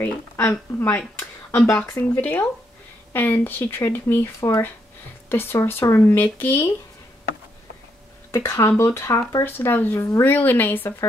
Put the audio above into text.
My unboxing video, and she traded me for the Sorcerer Mickey, the combo topper, so that was really nice of her.